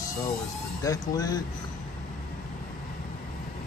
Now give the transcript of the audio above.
So is the deck lid.